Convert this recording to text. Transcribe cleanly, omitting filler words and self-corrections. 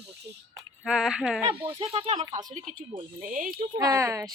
হ্যাঁ হ্যাঁ। বসে থাকলে আমার শাশুড়ি কিছু বলবে না, এইটুকু। হ্যাঁ।